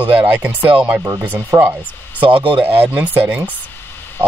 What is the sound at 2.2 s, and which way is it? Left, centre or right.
Speech, right.